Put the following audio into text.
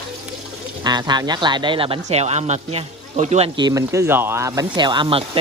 Thảo nhắc lại đây là bánh xèo A Mật nha. Cô chú anh chị mình cứ gọi bánh xèo A Mật.